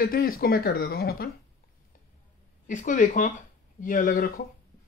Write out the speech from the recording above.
लेते हैं, इसको मैं कर देता हूँ यहाँ पर। इसको देखो आप, ये अलग रखो।